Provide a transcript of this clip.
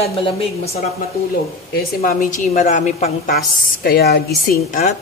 Malamig, masarap matulog. Eh si Mami Chi marami pang task, kaya gising at